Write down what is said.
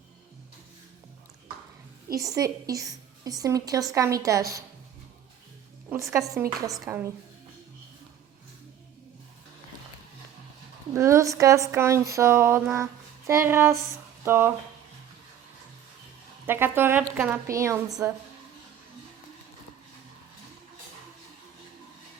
I z tymi kreskami też. Bluzka z tymi kreskami. Bluzka skończona. Teraz to taka torebka na pieniądze.